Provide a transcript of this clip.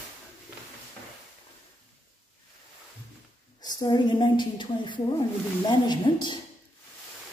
Starting in 1924 under the management